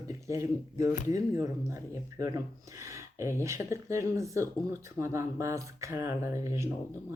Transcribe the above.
Gördüğüm yorumları yapıyorum. Yaşadıklarınızı unutmadan bazı kararlara verin, oldu mu?